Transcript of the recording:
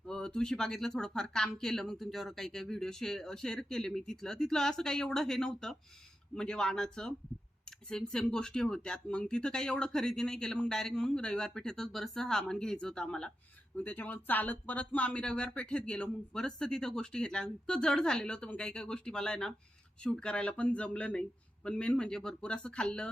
तुळशीबागेतलं थोडंफार काम केलं. मग तुमच्यावर काही काही व्हिडिओ शेअर केले मी तिथलं. तिथलं असं काही एवढं हे नव्हतं, म्हणजे वाणाचं सेम सेम गोष्टी होत्यात. मग तिथं काही एवढं खरेदी नाही केलं. मग डायरेक्ट मग रविवार पेठेतच बरंचसं सामान घ्यायचं होतं आम्हाला. मग त्याच्यामुळे चालत परत मग आम्ही रविवार पेठेत गेलो. मग बरंचसं तिथं गोष्टी घेतल्या. इतकं जड झालेलं होतं. मग काही काही गोष्टी मला आहे ना शूट करायला पण जमलं नाही. पण मेन म्हणजे भरपूर असं खाल्लं.